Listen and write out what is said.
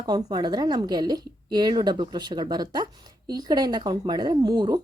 Count ಮಾಡಿದ್ರೆ ನಮಗೆ ಅಲ್ಲಿ 7 ಡಬಲ್ ಕ್ರೋಶಗಳು ಬರುತ್ತೆ. ಈ ಕಡೆಯಿಂದ ಕೌಂಟ್ ಮಾಡಿದ್ರೆ 3.